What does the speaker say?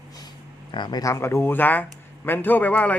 ไม่ทำก็ดูซะ mantle แปลว่าอะไร